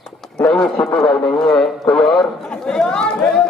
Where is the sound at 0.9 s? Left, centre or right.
Centre.